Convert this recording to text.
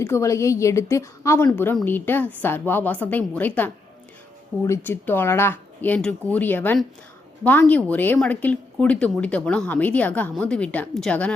குவளையை எடுத்து அவன் புறம் நீட்ட சர்வா வசந்தை முறைத்தான். குடிச்சு தோழடா என்று கூறியவன் வாங்கி ஒரே மடக்கில் குடித்து முடித்தவனும் அமைதியாக அமர்ந்து விட்டான்.